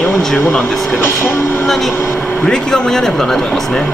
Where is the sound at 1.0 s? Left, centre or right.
Left.